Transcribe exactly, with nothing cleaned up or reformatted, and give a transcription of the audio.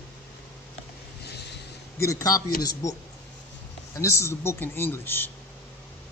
Get a copy of this book. And this is the book in English.